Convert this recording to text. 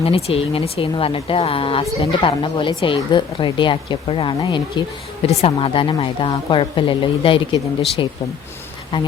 അങ്ങനെ ചെയ്യും ഇങ്ങനെ ചെയ്യുമെന്ന് പറഞ്ഞിട്ട് ഹസ്ബൻഡ് പറഞ്ഞ പോലെ ചെയ്ത് റെഡിയാക്കിയപ്പോഴാണ് എനിക്ക് ഒരു സമാധാനമായത്. ആ കുഴപ്പമില്ലല്ലോ, ഇതായിരിക്കും ഇതിന്റെ ഷേപ്പ്. അങ്ങനെ.